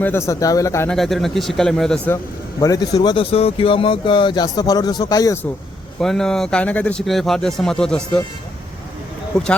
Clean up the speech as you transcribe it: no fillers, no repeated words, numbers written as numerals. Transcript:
मिळत असतात, त्यावेळेला काही ना काहीतरी नक्की शिकायला मिळत असतं. भले ती सुरुवात असो किंवा मग जास्त फॉलोअर्स असो, काही असो, पण काही ना काहीतरी शिकणे फार जास्त महत्त्वाचं असतं. खूप छान.